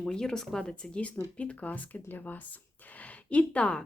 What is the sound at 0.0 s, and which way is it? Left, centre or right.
Speech, centre.